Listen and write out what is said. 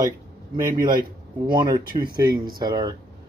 Like maybe like one or two things that are.